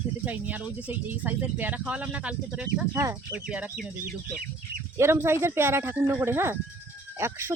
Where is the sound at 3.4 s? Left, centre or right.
Centre.